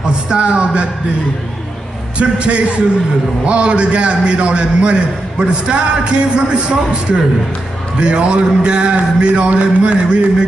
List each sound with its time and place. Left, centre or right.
0.0 s a man's voice: right
2.1 s a man's voice: right